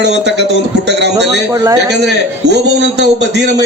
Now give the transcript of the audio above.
ಅಂತಕ್ಕಂಥ ಒಂದು ಪುಟ್ಟ ಗ್ರಾಮದಲ್ಲಿ, ಯಾಕಂದ್ರೆ ಓಬವ್ವನಂತ ಒಬ್ಬ ಧೀರ.